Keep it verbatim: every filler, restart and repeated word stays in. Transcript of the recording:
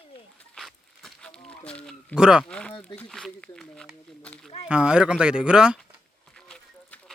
ঘুরো। হ্যাঁ, এরকম তাকিয়ে ঘুরো।